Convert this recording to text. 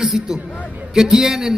Ejército que tienen.